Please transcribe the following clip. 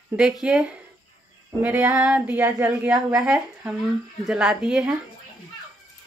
देखिए मेरे यहाँ दिया जल गया हुआ है, हम जला दिए हैं।